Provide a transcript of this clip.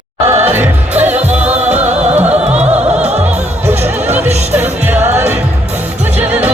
Yarim, Ocağına düştüm yarim.